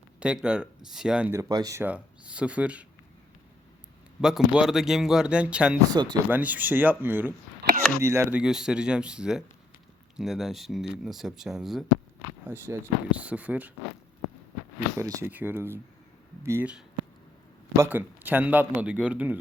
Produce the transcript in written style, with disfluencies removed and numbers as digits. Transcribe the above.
Tekrar siyah indirip aşağı 0. Bakın, bu arada Game Guardian kendisi atıyor. Ben hiçbir şey yapmıyorum. Şimdi ileride göstereceğim size. Neden, şimdi nasıl yapacağınızı. Aşağı çekiyoruz 0. Yukarı çekiyoruz 1. Bakın, kendi atmadı, gördünüz.